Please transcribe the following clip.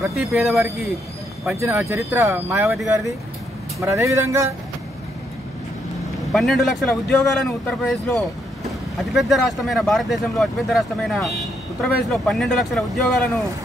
ప్రతి పేదవారికి పంచిన చరిత్ర మాయావతి గారిది. మరి అదేవిధంగా 12 లక్షల ఉద్యోగాలను ఉత్తరప్రదేశ్లో అతిపెద్ద రాష్ట్రమైన, భారతదేశంలో అతిపెద్ద రాష్ట్రమైన ఉత్తరప్రదేశ్లో 12 లక్షల ఉద్యోగాలను